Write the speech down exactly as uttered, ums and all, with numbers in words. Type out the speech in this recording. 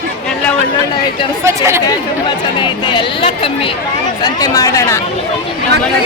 ಎಲ್ಲ ಒಳ್ಳೊಳ್ಳೆ ಐಟಮ್ಸ್, ತುಂಬಾ ಚೆನ್ನಾಗೈತೆ. ಎಲ್ಲ ಕಮ್ಮಿ. ಸಂತೆ ಮಾಡೋಣ.